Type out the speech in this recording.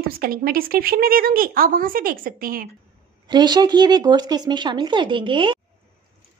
तो उसका लिंक मैं डिस्क्रिप्शन में दे दूंगी, आप वहां से देख सकते हैं। रेशा किए हुए गोश्त को इसमें शामिल कर देंगे।